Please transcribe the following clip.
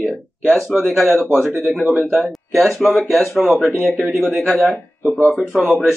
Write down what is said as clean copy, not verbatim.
Cash flow देखा जाए तो पॉजिटिव देखने को मिलता है। कैश फ्लो में cash from operating activity को देखा जाए तो profit from operation.